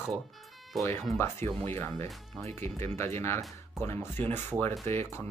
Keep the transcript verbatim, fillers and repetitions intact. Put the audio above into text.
Pues un vacío muy grande, ¿no? Y que intenta llenar con emociones fuertes, con